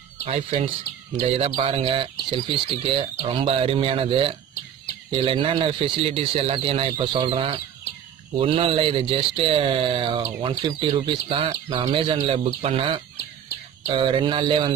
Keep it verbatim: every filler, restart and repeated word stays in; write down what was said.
Hi friends, இந்த இதை பாருங்கள், செல்ஃபி ஸ்டிக்கு ரொம்ப அருமையானது. இதில் என்னென்ன ஃபெசிலிட்டிஸ் எல்லாத்தையும் நான் இப்போ சொல்கிறேன். ஒன்றும் இல்லை, இது just one fifty rupees தான். நான் அமேசானில் புக் பண்ணேன். ரெண்டு நாள்லேயே வந்து.